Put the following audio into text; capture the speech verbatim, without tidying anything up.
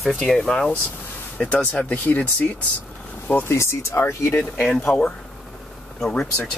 fifty-eight miles. It does have the heated seats. Both these seats are heated and power. No rips or